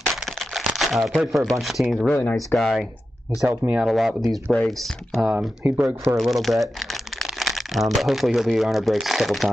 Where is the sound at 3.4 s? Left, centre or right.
Right.